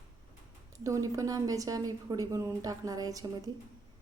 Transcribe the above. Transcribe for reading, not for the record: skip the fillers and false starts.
दोन्ही पण आंब्याच्या मी फोडी बनवून टाकणार आहे याच्यामध्ये.